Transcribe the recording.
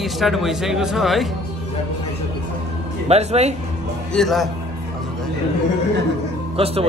Start भइसकेको छ है। बारिश भाइ, ए ला कस्तो?